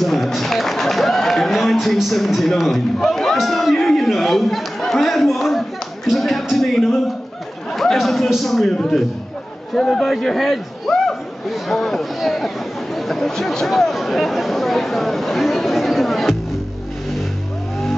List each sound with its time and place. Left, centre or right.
0.0 s a man's voice: centre
3.3 s chatter: centre
7.7 s a sound: centre
8.7 s speech: centre
9.8 s speech: centre